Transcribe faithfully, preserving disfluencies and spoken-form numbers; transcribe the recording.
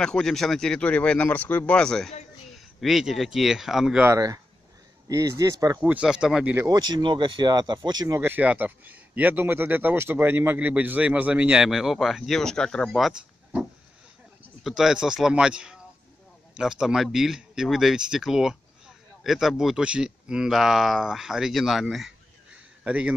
Находимся на территории военно-морской базы. Видите, какие ангары. И здесь паркуются автомобили. Очень много фиатов, очень много фиатов. Я думаю, это для того, чтобы они могли быть взаимозаменяемы. Опа, девушка-акробат пытается сломать автомобиль и выдавить стекло. Это будет очень, да, оригинальный. Оригинальный.